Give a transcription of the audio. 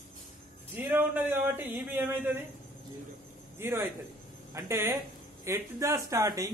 Zero ఉన్నది కాబట్టి EB ఏమవుతుంది? జీరో అవుతుంది. అంటే at the starting.